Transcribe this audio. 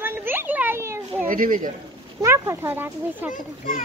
મને બીક લાગે છે. એઠી બેજા. નાખો થોડાક બી.